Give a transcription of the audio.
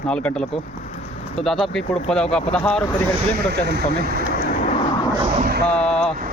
4 గంటలకు. సో దాదాపుగా ఇప్పుడు ఒక 16-17 కిలోమీటర్ వచ్చేసాం స్వామి.